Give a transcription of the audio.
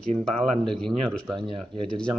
Kintalan dagingnya harus banyak ya. Jadi jangan